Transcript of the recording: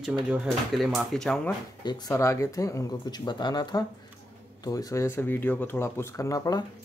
बीच में जो है उसके लिए माफ़ी चाहूँगा, एक सर आगे थे, उनको कुछ बताना था, तो इस वजह से वीडियो को थोड़ा पुश करना पड़ा।